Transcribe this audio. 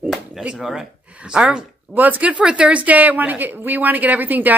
That's it all right. It's Thursday. Well, it's good for a Thursday. We want to get everything done.